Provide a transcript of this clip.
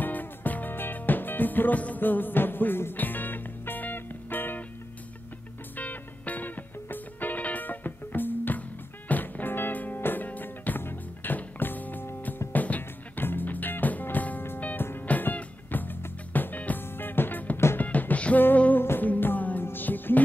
Ты просто забыл. Желтый мальчик.